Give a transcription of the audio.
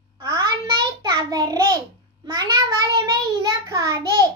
ஆண்மை தவறேல் மன வலிமை இழக்காதே.